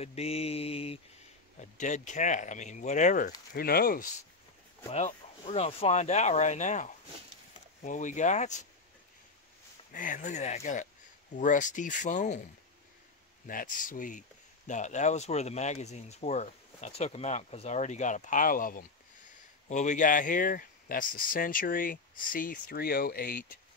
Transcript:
Be a dead cat. I mean, whatever. Who knows? Well, we're going to find out right now. What we got? Man, look at that. I got a rusty foam. That's sweet. Now, that was where the magazines were. I took them out because I already got a pile of them. What we got here, that's the Century C308.